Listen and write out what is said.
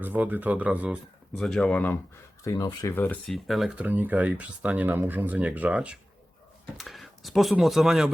Z wody, to od razu zadziała nam w tej nowszej wersji elektronika i przestanie nam urządzenie grzać. Sposób mocowania.